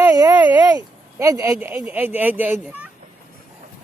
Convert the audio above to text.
এই এই এই এই এই এই এই এই।